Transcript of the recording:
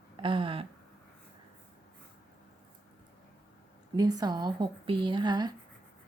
ดินสอ6 ปีนะคะ